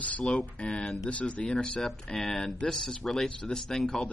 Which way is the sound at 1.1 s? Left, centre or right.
Left.